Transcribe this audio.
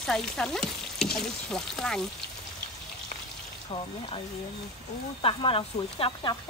សីសិនណា ឲ្យវាឆ្លោះខ្លាញ់ក្រមនេះឲ្យវានេះអូប៉ះមកដល់ស្រួយខ្ញោកខ្ញោក។